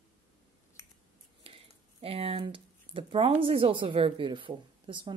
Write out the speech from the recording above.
And the bronze is also very beautiful. This one.